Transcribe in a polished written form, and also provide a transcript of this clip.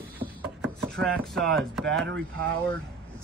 This track saw is battery powered.